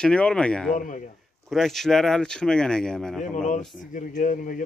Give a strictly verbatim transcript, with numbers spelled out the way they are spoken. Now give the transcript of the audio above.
Tishini yormagan. Yormagan. Kurak tishlari hali chiqmagan ekan mana. Bemalol sigirga nimaga.